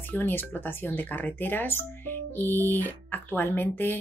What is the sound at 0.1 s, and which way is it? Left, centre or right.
A woman's voice, left.